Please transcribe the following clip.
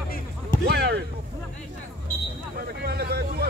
Wire it.